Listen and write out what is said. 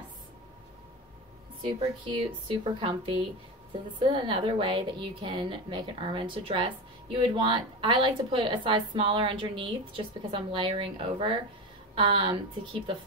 Super cute, super comfy. So this is another way that you can make an ermine to dress. You would want, I like to put a size smaller underneath just because I'm layering over to keep the